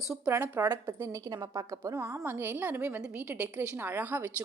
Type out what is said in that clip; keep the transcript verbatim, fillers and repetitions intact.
சூப்பரான ப்ராடக்ட் பற்றி இன்றைக்கி நம்ம பார்க்க போகிறோம். ஆமாங்க, எல்லாருமே வந்து வீட்டு டெக்கரேஷன் அழகாக வச்சு.